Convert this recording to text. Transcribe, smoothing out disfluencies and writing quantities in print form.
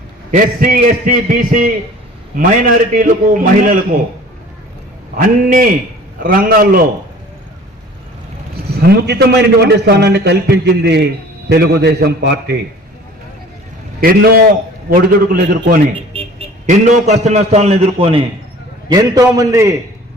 SC, ST, BC, మైనారిటీలకు, మహిళలకు అన్ని రంగాల్లో సముచితమైనటువంటి స్థానాన్ని కల్పించింది తెలుగుదేశం పార్టీ. ఎన్నో ఒడిదుడుకులు ఎదుర్కొని, ఎన్నో కష్ట నష్టాలను ఎదుర్కొని, ఎంతోమంది.